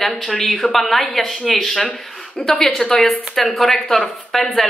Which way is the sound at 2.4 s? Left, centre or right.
Left.